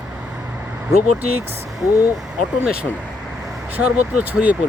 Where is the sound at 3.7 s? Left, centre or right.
Centre.